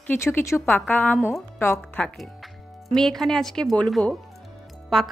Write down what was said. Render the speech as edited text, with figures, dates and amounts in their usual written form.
কিছু কিছু পাকা আমও টক থাকে। আমি এখানে আজকে বলবো পাকা।